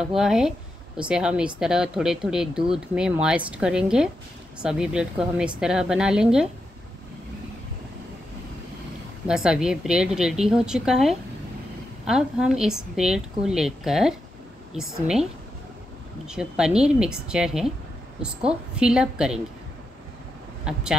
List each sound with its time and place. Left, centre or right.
0.0 s speech: centre
9.3 s speech: centre
16.3 s speech: centre
20.7 s speech: centre